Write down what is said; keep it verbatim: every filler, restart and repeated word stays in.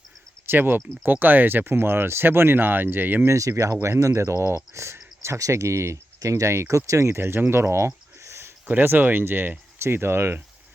제법 고가의 제품을 세 번이나 이제 엽면 시비하고 했는데도 착색이 굉장히 걱정이 될 정도로, 그래서 이제 저희들.